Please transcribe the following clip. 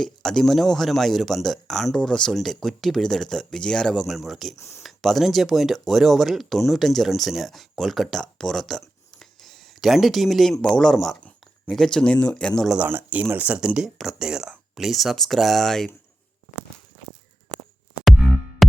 അതിമനോഹരമായ ഒരു പന്ത് ആൻഡ്രൂ റസലിന്റെ കുറ്റി പിഴുതെടുത്ത് വിജയാരവങ്ങൾ മുഴക്കി. 15.1 ഓവറിൽ 95 റൺസിന് കൊൽക്കത്ത പുറത്ത്. രണ്ട് ടീമിലെയും ബൗളർമാർ മികച്ചു നിന്നു എന്നുള്ളതാണ് ഈ മത്സരത്തിന്റെ പ്രത്യേകത. Please subscribe.